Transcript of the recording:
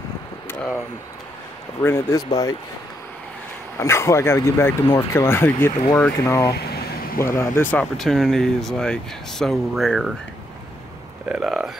I've rented this bike. I know I got to get back to North Carolina to get to work and all, but this opportunity is like so rare that